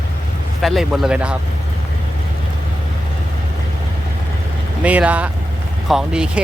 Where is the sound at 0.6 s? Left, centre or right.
Centre.